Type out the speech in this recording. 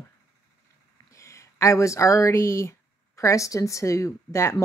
I was already pressed into that